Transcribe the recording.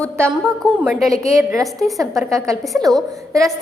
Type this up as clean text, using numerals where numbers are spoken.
ತಂಬಾಕು ಮಂಡಳಿಗೆ ರಸ್ತೆ ಸಂಪರ್ಕ ಕಲ್ಪಿಸಲು ರಸ್ತೆ.